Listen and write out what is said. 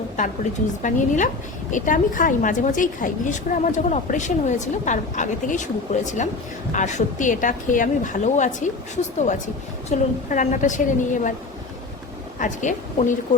তারপরে জুস বানিয়ে নিলাম। এটা আমি খাই, মাঝে মাঝেই খাই, বিশেষ করে আমার যখন অপারেশন হয়েছিল তার আগে থেকেই শুরু করেছিলাম। আর সত্যি এটা খেয়ে আমি ভালোও আছি, সুস্থও আছি। চলুন রান্নাটা সেরে নিই এবার। আজকে পনির।